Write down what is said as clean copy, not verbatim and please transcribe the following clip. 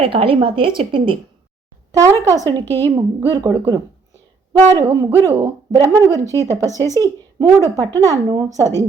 కాళీమాతయే చెప్పింది. తారకాసురునికి ముగ్గురు కొడుకులు. వారు ముగ్గురు బ్రహ్మను గురించి తపస్సు చేసి 3 పట్టణాలను సాధించారు.